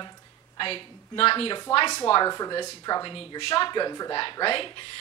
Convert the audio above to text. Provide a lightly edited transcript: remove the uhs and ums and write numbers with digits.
I not need a fly swatter for this. You probably need your shotgun for that, right?